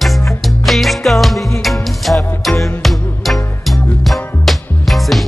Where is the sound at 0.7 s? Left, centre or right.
Centre.